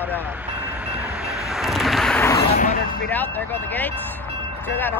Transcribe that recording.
500 feet out, there go the gates. Hear that?